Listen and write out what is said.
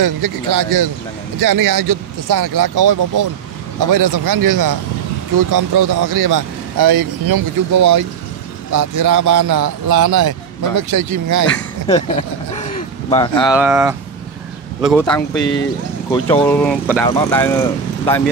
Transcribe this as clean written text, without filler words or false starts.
អញ្ចឹងគេខ្លាចយើងអញ្ចឹងនេះយុទ្ធសាស្ត្រកីឡាករឲ្យបងប្អូនអ្វីដែលសំខាន់យើងជួយគ្រប់គ្រងទាំងអស់គ្នាបាទហើយខ្ញុំក៏ជូនពរឲ្យបាទធីរ៉ាបានឡានដែរមិនខ្ចីជិះមួយថ្ងៃ បាទអឺលោកគ្រូតាំងពីគ្រូចូលបដាល់មកដែលមាន។